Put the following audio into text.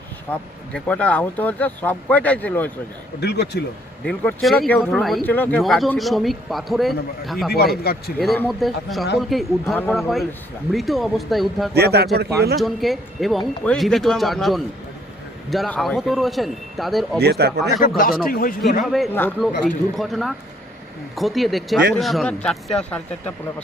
সব যে কয়টা আহত হয়েছে সব কয়টাই ছিল ওই সোজায়। ডিল করছিল। ডিল করছিল, সেই কেউ ধুলো ঘটনায় করছিল, কেউ কাটছিল। নজন শ্রমিক পাথরে ঢাকা মানে ইদি পড়ে। বারুদ গাচ্ছিল। এদের মধ্যে সকলকেই উদ্ধার করা হয়। আমার নাম নুরুল ইসলাম। মৃত অবস্থায় উদ্ধার করা হয়েছে দিয়ে তারপরে কি হলো? পাঁচজনকে এবং জীবিত ওই দেখলাম আপনার চারজন। যারা আহত রয়েছেন তাদের অবস্থা তারপরে? একটা আশঙ্কাজনক। blasting হয়েছিল না? না, কিভাবে ঘটলো এই দুর্ঘটনা খতিয়ে দেখছে প্রশাসন। আপনার 4টা, 4:30, 4:45।